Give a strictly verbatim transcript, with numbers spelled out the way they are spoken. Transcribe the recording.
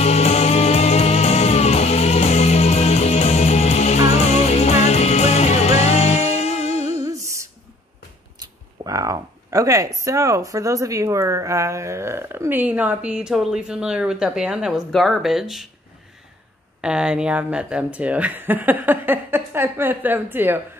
I'm only happy when it rains. Wow. Okay, so for those of you who are, uh, may not be totally familiar with that band, that was Garbage. And yeah, I've met them too. I've met them too.